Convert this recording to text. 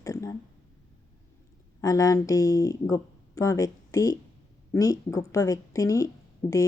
అలాంటి గొప్ప వ్యక్తిని.